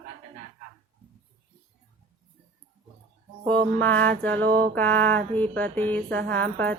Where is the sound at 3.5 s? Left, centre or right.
Centre.